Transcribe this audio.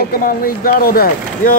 Pokemon League Battle Deck. Yo.